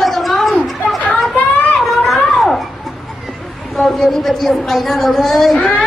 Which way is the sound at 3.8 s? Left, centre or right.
Centre.